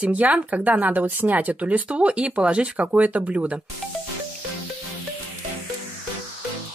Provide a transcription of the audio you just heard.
Тимьян, когда надо вот снять эту листву и положить в какое-то блюдо.